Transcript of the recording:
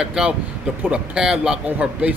Back out to put a padlock on her basement.